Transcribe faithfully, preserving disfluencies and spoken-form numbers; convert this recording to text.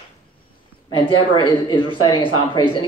And Deborah is, is reciting a song of praise. And